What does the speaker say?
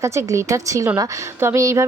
কাছে গ্লিটার ছিল না, তো আমি এইভাবে।